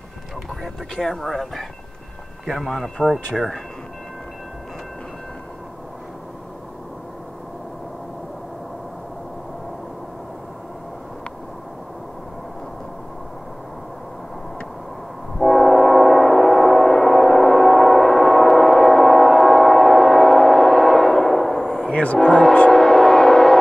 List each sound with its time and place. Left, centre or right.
0.9 s speech: centre
15.3 s train: centre
21.8 s a sound: left
22.7 s train: centre